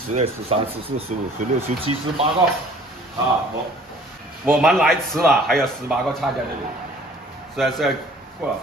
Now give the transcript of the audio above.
12、13、14、15、16、17、18个啊！我们来迟了，还有18个菜在这里，实在是过了。